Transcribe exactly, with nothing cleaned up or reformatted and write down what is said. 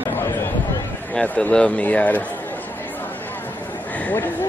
Got the little Miata. What is it?